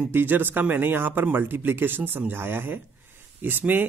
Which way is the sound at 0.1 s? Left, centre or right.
Right.